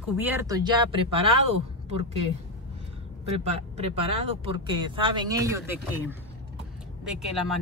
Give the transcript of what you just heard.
Cubiertos ya, preparados, porque saben ellos de que la